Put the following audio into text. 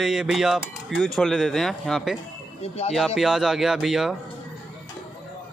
ये भैया प्योर छोले देते हैं यहाँ पे। या प्याज आ गया भैया।